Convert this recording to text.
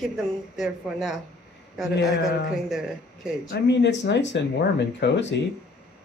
Keep them there for now. I gotta clean their cage. I mean, it's nice and warm and cozy.